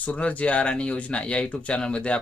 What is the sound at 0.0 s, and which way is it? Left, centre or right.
Speech, left.